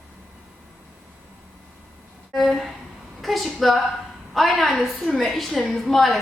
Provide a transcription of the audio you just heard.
Kaşıkla eyeliner sürme işlemimiz maalesef.